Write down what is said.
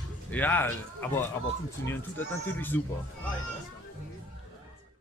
Ja, aber funktionieren tut das natürlich super.